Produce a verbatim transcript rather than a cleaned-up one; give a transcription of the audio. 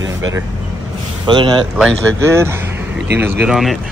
Even better. Other than that, lines look good. Everything looks good on it.